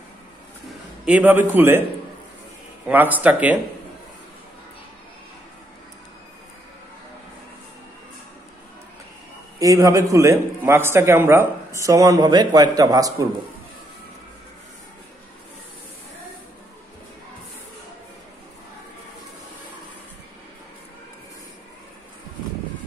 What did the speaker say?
এইভাবে খুলে মাস্কটাকে আমরা সমানভাবে কয়েকটা ভাঁজ করব।